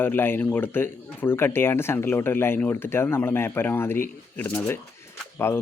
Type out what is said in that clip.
ഒരു ലൈനും കൊടുത്ത് ഫുൾ കട്ട് ചെയ്യാണ്ട് സെൻറ്ററിലോട്ട് ഒരു ലൈൻ കൊടുത്തിട്ടാണ് നമ്മൾ മേപ്പര മാതിരി ഇടുന്നത്. അപ്പോൾ.